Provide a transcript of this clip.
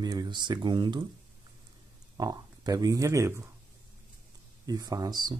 Primeiro e o segundo, ó, pego em relevo e faço.